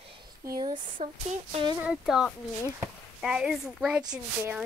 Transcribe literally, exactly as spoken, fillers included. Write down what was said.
You something in Adopt Me that is legendary.